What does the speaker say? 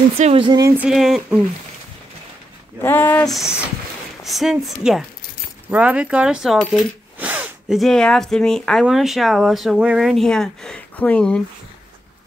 Since there was an incident and that's since, yeah, Robert got assaulted the day after me. I want to shower, so we're in here cleaning.